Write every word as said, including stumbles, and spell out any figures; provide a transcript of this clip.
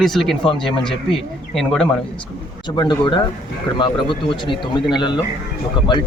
పోలీసులకి ఇన్ఫార్మ్ చేయమని చెప్పి నేను కూడా మనవి చేసుకున్నాను. రచ్చబండ కూడా ఇక్కడ మా ప్రభుత్వం వచ్చిన ఈ తొమ్మిది నెలల్లో ఒక మల్టీ.